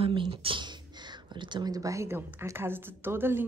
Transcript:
Olha o tamanho do barrigão. A casa tá toda limpa.